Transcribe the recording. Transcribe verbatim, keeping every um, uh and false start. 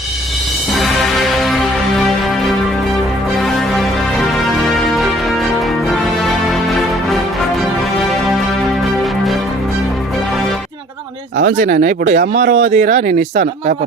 ఇచ్చినాం కదా మనం వేసి- అవును సార్, నేను ఇప్పుడు ఎంఆర్ఓ తీరా నేను ఇస్తాను పేపర్.